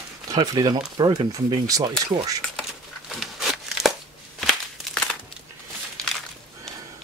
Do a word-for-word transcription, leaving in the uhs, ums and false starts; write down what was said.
Hopefully they're not broken from being slightly squashed.